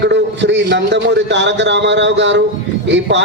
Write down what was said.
శ్రీ నందమూరి తారక రామారావు గారు ఈ.